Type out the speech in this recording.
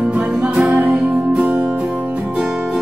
My mind.